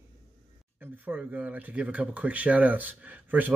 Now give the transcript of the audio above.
And before we go, I'd like to give a couple quick shout outs. First of